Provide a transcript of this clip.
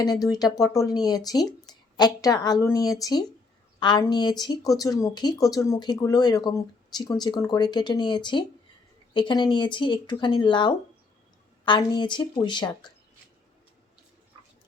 এখানে দুইটা পটল নিয়েছি, একটা আলু নিয়েছি, আর নিয়েছি কচুরমুখী। কচুরমুখীগুলো এরকম চিকন চিকন করে কেটে নিয়েছি। এখানে নিয়েছি একটুখানি লাউ, আর নিয়েছি পুঁই শাক।